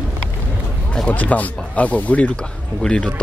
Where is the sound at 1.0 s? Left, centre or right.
Left.